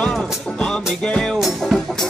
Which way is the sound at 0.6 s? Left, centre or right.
Centre.